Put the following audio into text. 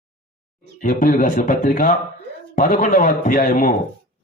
హెబ్రీయులకు రాసిన పత్రిక 11వ అధ్యాయము.